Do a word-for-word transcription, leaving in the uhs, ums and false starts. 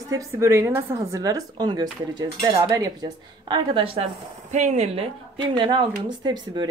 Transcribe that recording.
Tepsi böreğini nasıl hazırlarız onu göstereceğiz. Beraber yapacağız. Arkadaşlar, peynirli Bim'den aldığımız tepsi böreği.